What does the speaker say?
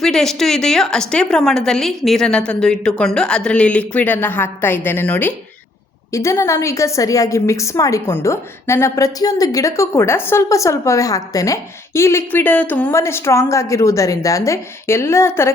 Liquid ಎಷ್ಟು ಇದೆಯೋ ಅಷ್ಟೇ ಪ್ರಮಾಣದಲ್ಲಿ ನೀರನ್ನು ತಂದು ಇಟ್ಟುಕೊಂಡು ಅದರಲ್ಲಿ ಲಿಕ್ವಿಡನ್ನು ಹಾಕ್ತಾ ಇದ್ದೇನೆ ನೋಡಿ. ಇದನ್ನು ನಾನು ಈಗ ಸರಿಯಾಗಿ ಮಿಕ್ಸ್ ಮಾಡಿಕೊಂಡು ನನ್ನ ಪ್ರತಿಯೊಂದು ಗಿಡಕ್ಕೂ ಕೂಡ ಸ್ವಲ್ಪ ಸ್ವಲ್ಪವೇ ಹಾಕ್ತೇನೆ. ಈ ಲಿಕ್ವಿಡ್ ತುಂಬಾ ಸ್ಟ್ರಾಂಗ್ ಆಗಿರುವುದರಿಂದ, ಅಂದರೆ ಎಲ್ಲ.